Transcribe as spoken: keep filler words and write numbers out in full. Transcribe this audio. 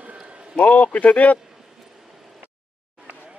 មកគួយធ្វើទៀត។